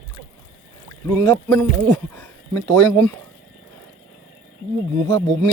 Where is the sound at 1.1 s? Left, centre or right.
Centre.